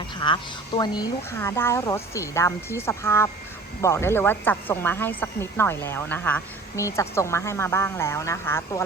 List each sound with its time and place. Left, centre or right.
0.2 s speech: centre